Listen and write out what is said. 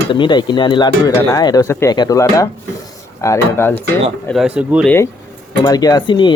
তো মিঠাই কিনে আনি লাড্ডু, এটা না, এটা হচ্ছে প্যাকেট ওলাটা। আর এটা হচ্ছে গুড়ে তোমার গিয়া চিনি।